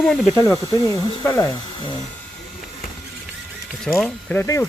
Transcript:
번도 메탈로 바꿨더니 훨씬 빨라요. 예. 그렇죠. 그 다음에.